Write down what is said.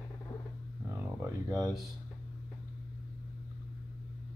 I don't know about you guys.